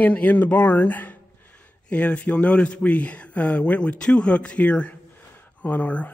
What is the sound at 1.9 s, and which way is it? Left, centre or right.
A man's voice, left.